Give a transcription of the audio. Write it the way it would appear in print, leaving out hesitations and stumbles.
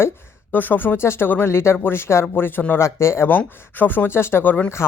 তো সবসময় চেষ্টা করবেন লিটার পরিষ্কার পরিচ্ছন্ন রাখতে এবং সবসময় চেষ্টা করবেন।